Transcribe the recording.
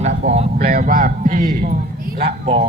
ละบอกแปลว่าพี่ละบอก